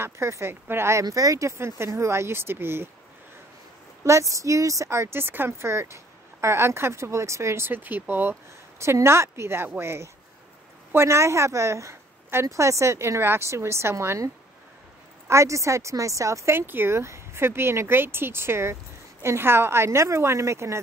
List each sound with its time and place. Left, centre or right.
0.0 s speech: right
1.0 s speech: right
4.0 s a woman's voice: right